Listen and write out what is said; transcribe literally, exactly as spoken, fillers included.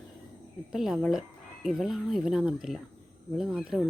ഇപ്പം അവൾ, ഇവളാണോ ഇവനാണെന്ന് അറിയത്തില്ല, ഇവൾ മാത്രമേ ഉള്ളൂ.